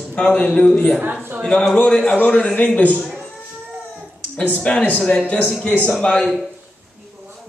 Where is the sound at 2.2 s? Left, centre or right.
Left.